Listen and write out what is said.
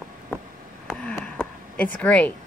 It's great.